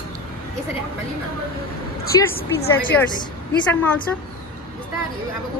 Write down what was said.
यसरी हातमा लिन। Cheers pizza, cheers. निसाङमा आउँछ। बिस्तारै अब।